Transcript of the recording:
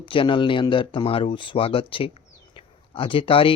ચેનલની અંદર તમારું સ્વાગત છે. આજે તારીખ